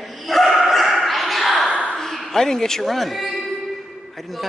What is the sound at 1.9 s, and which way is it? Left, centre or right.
A man's voice, centre.